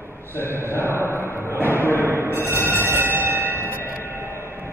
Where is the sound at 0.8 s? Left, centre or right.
Right.